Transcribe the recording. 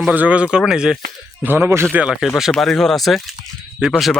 Number যোগাযোগ করবেন। এই যে ঘনবসতি এলাকা, এই পাশে বাড়িঘর আছে, এই পাশে।